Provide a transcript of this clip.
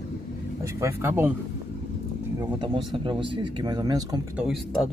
Acho que vai ficar bom. Eu vou estar mostrando pra vocês aqui mais ou menos como que tá o estado.